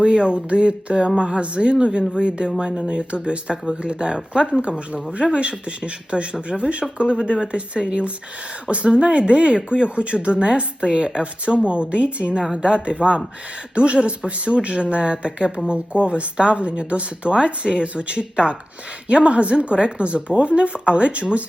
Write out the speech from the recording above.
Аудит магазину, він вийде в мене на Ютубі. Ось так виглядає обкладинка, можливо, вже вийшов, точніше, точно вже вийшов, коли ви дивитесь цей рілс. Основна ідея, яку я хочу донести в цьому аудиті і нагадати вам, дуже розповсюджене таке помилкове ставлення до ситуації звучить так. Я магазин коректно заповнив, але чомусь